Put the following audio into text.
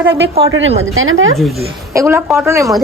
থাকবে কটনের মধ্যে, তাই না ভাইয়া? জি জি। এগুলো কটনের মধ্যে।